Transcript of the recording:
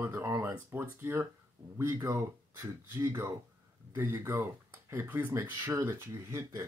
Their online sports gear. We go to Jigo. There you go. Hey, please make sure that you hit that